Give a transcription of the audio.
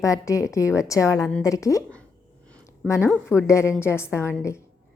పార్టీకి వచ్చే వాళ్ళందరికీ మనం ఫుడ్ అరేంజ్ చేస్తామండి.